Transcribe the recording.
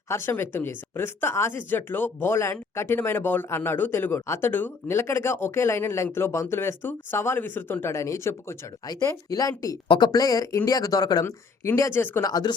హర్షం వ్యక్తం చేశారు. ప్రస్తుత ఆసీస్ జట్టులో బోలాండ్ కఠినమైన బౌలర్ అన్నాడు తెలుగు. అతడు నిలకడగా ఒకే line and length లో బంతులు వేస్తూ సవాలు విసురుతుంటాడని చెప్పుకొచ్చాడు. అయితే ఇలాంటి ఒక ప్లేయర్ ఇండియాకు దొరకడం ఇండియా చేసుకున్న అదృష్టం.